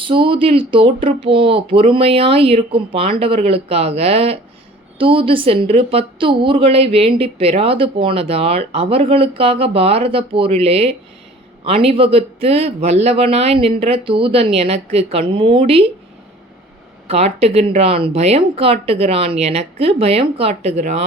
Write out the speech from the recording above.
சூதில் தோற்று பொறுமையாய் இருக்கும் பாண்டவர்களுக்காக தூது சென்று 10 ஊர்களை வேண்டி பெறாது போனதால் அவர்களுக்காக பாரத போரிலே அணிவகுத்து வல்லவனாய் நின்ற தூதன் எனக்கு கண்மூடி காட்டுகின்றான், பயம் காட்டுகிறான், எனக்கு பயம் காட்டுகிறான்.